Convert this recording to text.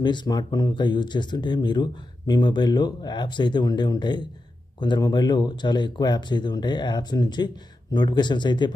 మీరు smart phone కనుక use చేస్తుంటే మీరు మీ మొబైల్లో యాప్స్ అయితే ఉండే ఉంటాయి. కొందరు మొబైల్లో చాలా ఎక్కువ యాప్స్ అయితే ఉంటాయి. ఆ యాప్స్ నుంచి నోటిఫికేషన్స్ అయితే